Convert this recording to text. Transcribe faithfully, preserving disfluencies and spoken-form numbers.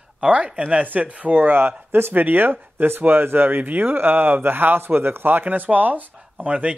All right, and that's it for uh, this video. This was a review of The House with the Clock in Its Walls. I want to thank